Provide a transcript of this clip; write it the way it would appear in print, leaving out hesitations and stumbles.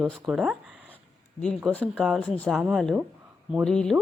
దోశ కూడా. దీనికోసం కావాల్సిన సామాన్లు మురీలు.